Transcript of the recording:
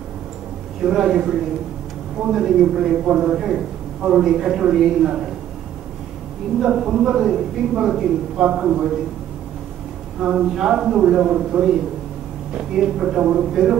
சிவராஜ பிள்ளை, பூந்தலிங்கம் பிள்ளை போன்றவர்கள் அவருடைய கட்டுரை எழுதினார்கள். இந்த பின்பலத்தில் பார்க்கும்பொழுது நான் சார்ந்து உள்ள ஒரு துறையில் ஏற்பட்ட ஒரு பெரும்